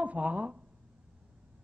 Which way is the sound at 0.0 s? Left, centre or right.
Right.